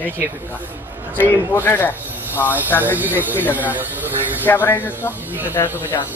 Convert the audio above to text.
है 6 फीट का। अच्छा, ये इम्पोर्टेड है। हाँ, फैब्रिक भी देख के लग रहा है। क्या प्राइस है इसका? ये 1750।